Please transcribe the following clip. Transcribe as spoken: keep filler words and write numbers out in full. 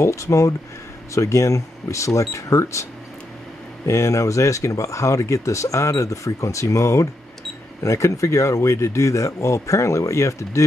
Volts mode. So again, we select Hertz. And I was asking about how to get this out of the frequency mode, and I couldn't figure out a way to do that. Well, apparently what you have to do